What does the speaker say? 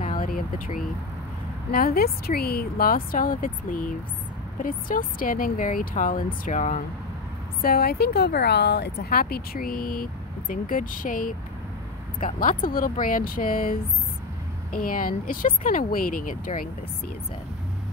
Of the tree. Now this tree lost all of its leaves, but it's still standing very tall and strong. So I think overall it's a happy tree, it's in good shape, it's got lots of little branches, and it's just kind of waiting it during this season.